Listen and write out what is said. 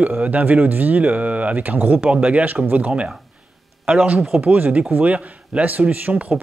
d'un vélo de ville avec un gros porte-bagages comme votre grand-mère. Alors je vous propose de découvrir la solution proposée.